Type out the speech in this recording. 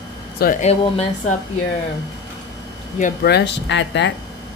So it will mess up your brush at that.